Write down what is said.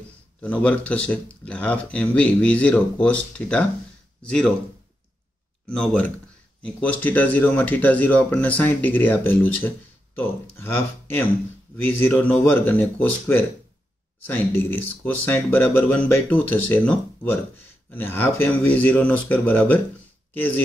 તો એનો વર્ગ થશે, એટલે half m v v zero cos theta ઝીરોનો વર્ગ. અહીં કોસ થીટા ઝીરોમાં થીટા ઝીરો આપણને 60 ડિગ્રી આપેલું છે, તો હાફ એમ વી ઝીરોનો વર્ગ અને cos square 60 degree, cos 60 બરાબર 1/2 થશે, એનો વર્ગ, અને હાફ એમ વી ઝીરોનો સ્ક્વેર બરાબર કે.